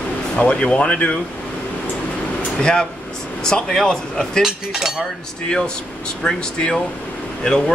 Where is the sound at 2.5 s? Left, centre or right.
Centre.